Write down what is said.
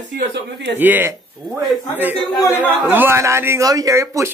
See something face. Yeah. Wait, man, I think I'm here, he push.